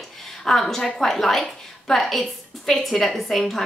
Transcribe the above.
which I quite like, but it's fitted at the same time.